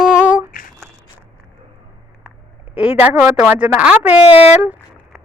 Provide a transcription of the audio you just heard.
এই দেখো তোমার জন্য আপেল।